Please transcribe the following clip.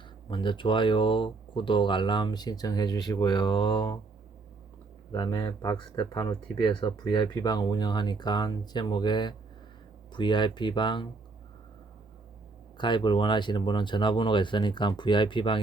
먼저 좋아요, 구독, 알람 신청해 주시고요. 그 다음에 박스테파노 TV에서 VIP방을 운영하니까 제목에 VIP방 가입을 원하시는 분은 전화번호가 있으니까 VIP방.